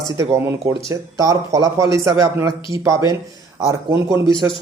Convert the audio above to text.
রাশিতে গমন করছে, তার ফলাফল হিসাবে আপনারা কি পাবেন আর কোন কোন বিষয়ে।